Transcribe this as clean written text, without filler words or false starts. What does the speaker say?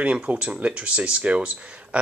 Really important literacy skills.